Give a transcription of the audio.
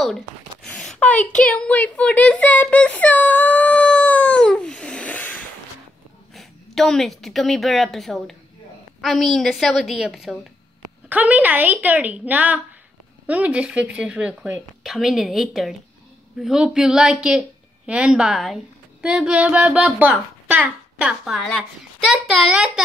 I can't wait for this episode! Don't miss the Gummy Bear episode. I mean the 70th episode. Coming at 8:30. Now, let me just fix this real quick. Coming at 8:30. We hope you like it, and bye. Ba ba ba ba ba ba ba ba da da da.